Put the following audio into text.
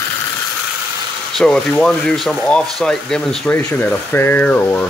So if you want to do some off-site demonstration at a fair or